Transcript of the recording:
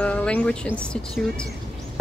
Language Institute.